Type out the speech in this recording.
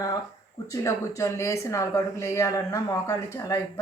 కుర్చీలో కూర్చొని లేచి 4 అడుగులు వేయాలన్నా మోకాళ్ళు చాలా ఇబ్బంది.